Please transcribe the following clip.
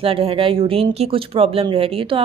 रह रहा है, यूरिन की कुछ प्रॉब्लम रह रही है, तो।